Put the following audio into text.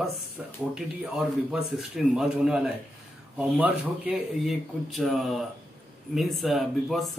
Boss OTT और big boss 16 मर्ज होने वाला है और मर्ज होके ये कुछ means big boss.